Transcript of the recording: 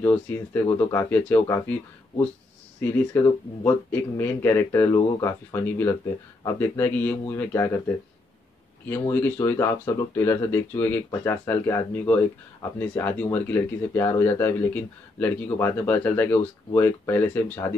जो सीन्स थे वो तो काफ़ी अच्छे, वो काफ़ी उस सीरीज़ के तो बहुत एक मेन कैरेक्टर है, लोगों को काफ़ी फ़नी भी लगते हैं। अब देखना है कि ये मूवी में क्या करते हैं। ये मूवी की स्टोरी तो आप सब लोग ट्रेलर से देख चुके हैं कि एक 50 साल के आदमी को एक अपने से आधी उम्र की लड़की से प्यार हो जाता है, लेकिन लड़की को बाद में पता चलता है कि वो एक पहले से शादी।